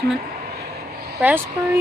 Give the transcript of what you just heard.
Raspberry.